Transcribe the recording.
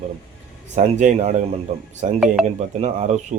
சஞ்சய் நாடக மன்றம். சஞ்சய் எங்கன்னு பார்த்தீங்கன்னா அரசூர்.